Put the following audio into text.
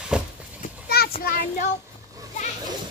That's what I know.